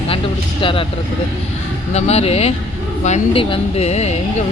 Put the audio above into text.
கண்டுபிடிச்சிட்டாராட்டிருக்குது. இந்த மாதிரி வண்டி வந்து எங்கே.